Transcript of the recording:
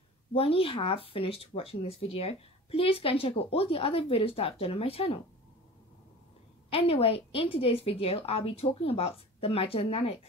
When you have finished watching this video, please go and check out all the other videos that I've done on my channel. Anyway, in today's video, I'll be talking about the Magellanic.